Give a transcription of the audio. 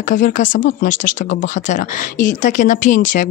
Taka wielka samotność też tego bohatera i takie napięcie.